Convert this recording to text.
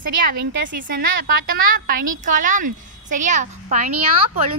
சரியா? வின்டர் சீசன்னா அதை பார்த்தோமா? பனிக்காலம். சரியா? பனியாக பொழிஞ்சு.